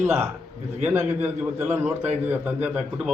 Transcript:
ಇಲ್ಲ, ಇದು ಏನಾಗಿದೆ ಅಂತ ಇವತ್ತೆಲ್ಲ ನೋಡ್ತಾ ಇದ್ದೀವಿ. ತಂದೆ ತಾಯಿ ಕುಟುಂಬ.